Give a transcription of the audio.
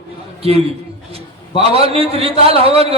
केली. बाबांनी त्रिताल हवन.